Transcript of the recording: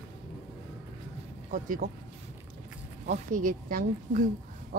こっち行こう。おひげちゃん。